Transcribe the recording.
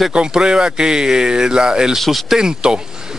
Se comprueba que el sustento